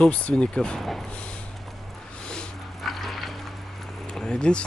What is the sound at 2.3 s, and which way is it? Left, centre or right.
Dog, centre.